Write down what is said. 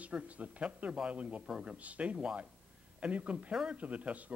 Districts that kept their bilingual programs statewide, and you compare it to the test score.